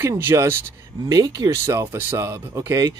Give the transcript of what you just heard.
Can just make yourself a sub, okay?